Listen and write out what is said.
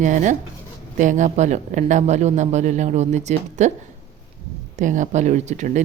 ഞാൻ തേങ്ങാപ്പാൽ രണ്ടാം പാലും ഒന്നാം പാലും എല്ലാം കൂടി ഒന്നിച്ചെടുത്ത് തേങ്ങാപ്പാൽ ഒഴിച്ചിട്ടുണ്ട്.